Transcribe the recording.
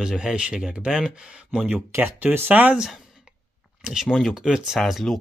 Helyiségekben mondjuk 200 és mondjuk 500 lux.